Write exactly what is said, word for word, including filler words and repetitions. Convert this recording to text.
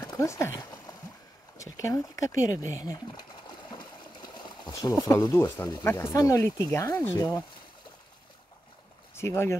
Cos'è? Cerchiamo di capire bene. Ma sono fra loro due, stanno litigando. Ma stanno litigando? Sì. Si vogliono.